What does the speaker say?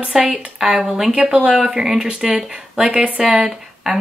Website. I will link it below if you're interested. Like I said, I'm